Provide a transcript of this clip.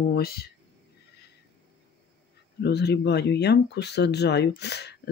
Ось. Розгрібаю ямку, саджаю.